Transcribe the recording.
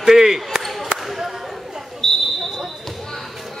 Ti.